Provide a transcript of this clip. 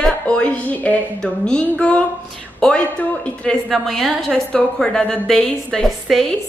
Hoje é domingo, 8:13 da manhã, já estou acordada desde as 6.